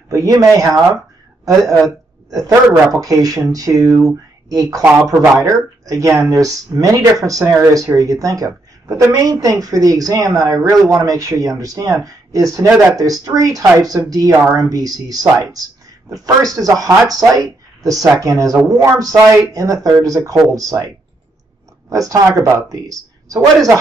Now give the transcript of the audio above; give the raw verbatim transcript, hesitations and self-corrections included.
But you may have a, a, a third replication to a cloud provider. Again, there's many different scenarios here you could think of. But the main thing for the exam that I really want to make sure you understand is to know that there's three types of D R and B C sites. The first is a hot site, the second is a warm site, and the third is a cold site. Let's talk about these. So what is a